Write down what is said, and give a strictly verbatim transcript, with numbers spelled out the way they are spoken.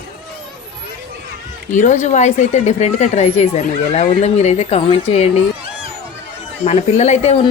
ఈరోజు వాయిస్ అయితే డిఫరెంట్గా ట్రై చేశాను. ఎలా ఉందో మీరైతే కామెంట్ చేయండి. మన పిల్లలైతే.